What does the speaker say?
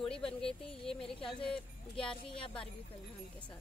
जोड़ी बन गई थी। ये मेरे ख्याल से 11वीं या 12वीं फिल्म है उनके साथ।